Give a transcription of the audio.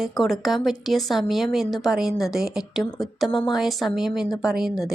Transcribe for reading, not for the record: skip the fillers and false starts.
കൊടുക്കാൻ പറ്റിയ സമയം എന്ന് പറയുന്നത്, ഏറ്റവും ഉത്തമമായ സമയം എന്ന് പറയുന്നത്.